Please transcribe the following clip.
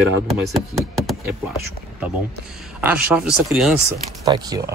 Mas aqui é plástico, tá bom? A chave dessa criança tá aqui, ó.